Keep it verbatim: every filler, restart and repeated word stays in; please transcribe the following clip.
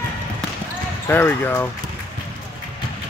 There we go.